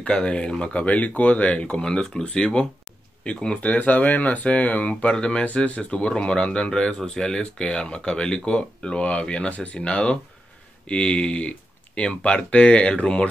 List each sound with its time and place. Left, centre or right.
0.0 s speech: left
3.6 s speech: left
5.1 s speech: left